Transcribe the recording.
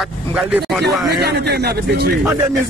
M pral devan dwayen an. An 2000.